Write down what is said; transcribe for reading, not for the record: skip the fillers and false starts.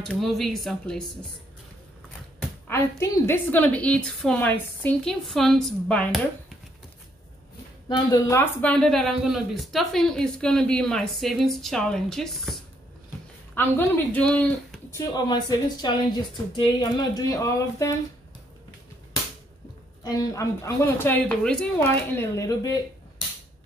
To movies and places. I think this is going to be it for my sinking funds binder. Now the last binder that I'm going to be stuffing is going to be my savings challenges. I'm going to be doing two of my savings challenges today. I'm not doing all of them. And I'm going to tell you the reason why in a little bit.